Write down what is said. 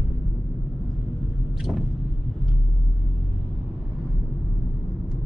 (no speech)